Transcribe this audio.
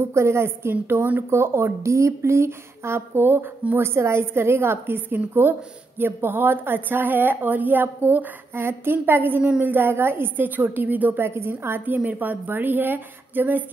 करेगा skin tone को और डीपली आपको मॉइस्चराइज करेगा आपकी स्किन को। ये बहुत अच्छा है और ये आपको 3 पैकेजिंग में मिल जाएगा। इससे छोटी भी 2 पैकेजिंग आती है, मेरे पास बड़ी है जो मैं।